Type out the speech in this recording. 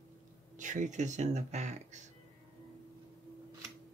Truth is in the facts.